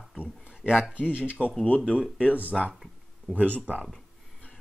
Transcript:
É aqui a gente calculou, deu exato o resultado.